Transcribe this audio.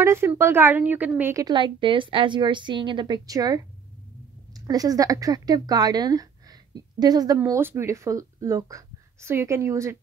Want a simple garden, you can make it like this as you are seeing in the picture. This is the attractive garden. This is the most beautiful look. So you can use it.